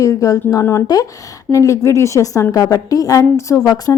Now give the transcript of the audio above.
చేయగలుగుతున్నాను అంటే నేను లిక్విడ్ యూస్ చేస్తాను కాబట్టి. And so works.